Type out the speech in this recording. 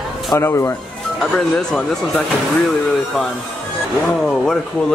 Oh no, we weren't. I bring this one. This one's actually really, really fun. Whoa, what a cool